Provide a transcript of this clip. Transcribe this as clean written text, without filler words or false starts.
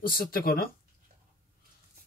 Isıttık onu.